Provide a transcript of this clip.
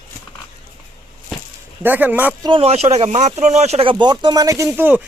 দেখেন মাত্র 900 টাকা, মাত্র 900 টাকা। বর্তমানে কিন্তু